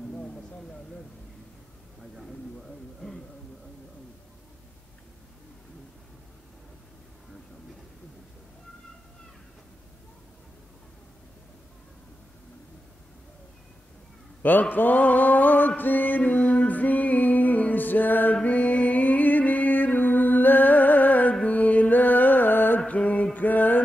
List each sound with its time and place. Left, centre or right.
0.1 s a sound: left
2.1 s a sound: centre
14.4 s mantra: left
18.3 s music: left
22.8 s mantra: left
23.3 s music: left